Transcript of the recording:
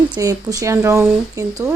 যে প্রুশিয়ান রং কিন্তু।